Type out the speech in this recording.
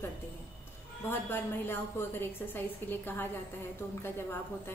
करते हैं। बहुत बार महिलाओं को अगर एक्सरसाइज के लिए कहा जाता है तो उनका जवाब होता है।